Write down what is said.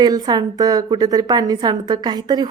तेल सांडतं, कुठेतरी पाणी सांडतं, काहीतरी.